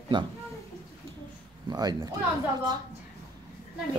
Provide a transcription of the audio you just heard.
Na. Na, adj neki. Olyan dagadt. Nem.